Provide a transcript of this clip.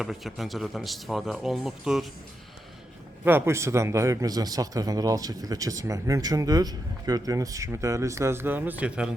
Şəbəkə pəncərədən istifadə olunubdur. Və bu hissədən də evimizin sağ tərəfində rahat şəkildə keçmək mümkündür. Gördüyünüz kimi, dəyərli izləyicilərimiz, yetərincə.